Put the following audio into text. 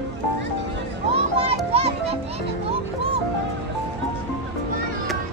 Oh my God, this is so cool.